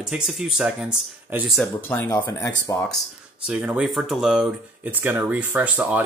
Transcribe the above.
It takes a few seconds. As you said, we're playing off an Xbox. So you're going to wait for it to load. It's going to refresh the audio.